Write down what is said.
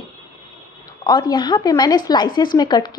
और यहाँ पे मैंने स्लाइसेस में कट